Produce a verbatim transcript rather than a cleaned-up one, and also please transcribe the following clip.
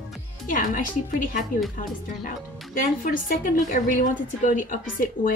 Yeah, I'm actually pretty happy with how this turned out. Then for the second look, I really wanted to go the opposite way.